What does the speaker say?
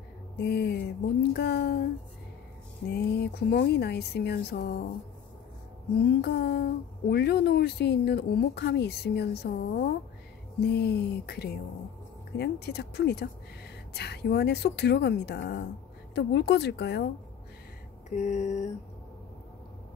네, 뭔가 네, 구멍이 나 있으면서 뭔가 올려놓을 수 있는 오목함이 있으면서 네, 그래요. 그냥 제 작품이죠. 자, 요 안에 쏙 들어갑니다. 또 뭘 꽂을까요?